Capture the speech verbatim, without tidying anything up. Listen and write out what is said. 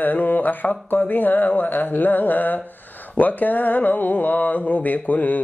أحق بها وأهلها، وكان الله بكل.